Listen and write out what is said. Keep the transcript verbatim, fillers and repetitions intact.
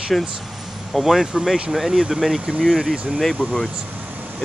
Or want information on any of the many communities and neighborhoods.